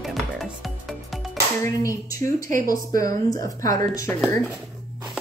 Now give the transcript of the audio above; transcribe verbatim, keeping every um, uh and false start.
Gummy bears. You're gonna need two tablespoons of powdered sugar.